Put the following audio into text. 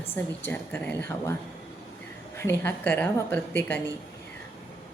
असा विचार करायला हवा आणि हा करावा प्रत्येकाने.